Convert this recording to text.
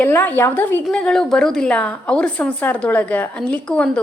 ಎಲ್ಲ ಯಾವುದೇ ವಿಘ್ನಗಳು ಬರುವುದಿಲ್ಲ ಅವ್ರ ಸಂಸಾರದೊಳಗೆ ಅನ್ಲಿಕ್ಕೂ ಒಂದು.